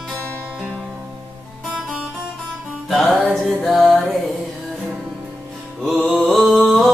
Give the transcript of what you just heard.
ताजदारे हरम ओ।